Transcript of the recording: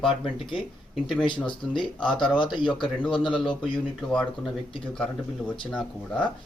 డిపార్ట్మెంట్కి ఇంటిమేషన్ వస్తుంది. ఆ తర్వాత ఈ యొక్క 200 లోపు యూనిట్లు వాడుకున్న వ్యక్తికి కరెంటు బిల్లు వచ్చినా కూడా.